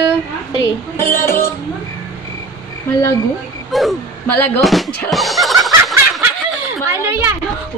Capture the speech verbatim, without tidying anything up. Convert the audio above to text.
Three. Malago? Malago? Ano yan?